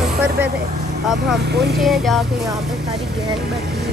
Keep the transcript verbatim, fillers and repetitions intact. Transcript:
सफ़र पे थे, अब हम पहुँचे हैं जाके। यहाँ पे सारी गैंग बैठी।